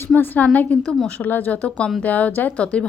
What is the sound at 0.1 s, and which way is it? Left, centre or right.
Speech, left.